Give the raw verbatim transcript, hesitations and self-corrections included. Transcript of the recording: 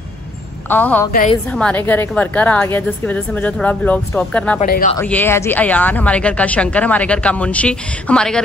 ओहो गाइज, हमारे घर एक वर्कर आ गया जिसकी वजह से मुझे थोड़ा व्लॉग स्टॉप करना पड़ेगा। और ये है जी अयान, हमारे घर का शंकर, हमारे घर का मुंशी, हमारे घर।